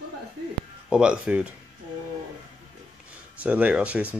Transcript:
What about the food? What about the food? Oh. So later I'll show you some.